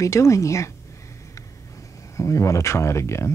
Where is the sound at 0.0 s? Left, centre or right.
Left.